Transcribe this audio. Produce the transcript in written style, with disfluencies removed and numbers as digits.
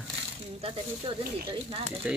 Ừ, ta tes hlub tsuaj twb ntim tau ib hnab.